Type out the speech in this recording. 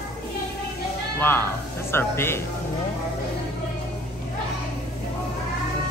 Wow, these are big.